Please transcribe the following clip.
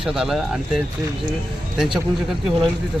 लक्षात आलं आणि त्यांच्याकडून जे गलती होऊ लागली ती.